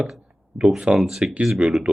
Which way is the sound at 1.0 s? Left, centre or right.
Centre.